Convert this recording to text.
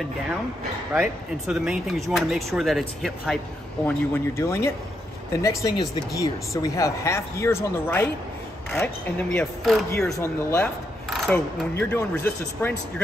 And down, right? And so the main thing is you want to make sure that it's hip height on you when you're doing it. The next thing is the gears. So we have half gears on the right, right? And then we have full gears on the left. So when you're doing resisted sprints, you're